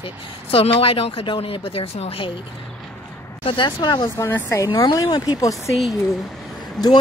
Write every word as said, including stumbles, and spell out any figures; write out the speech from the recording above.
So no, I don't condone it, but there's no hate. But that's what I was gonna say. Normally when people see you doing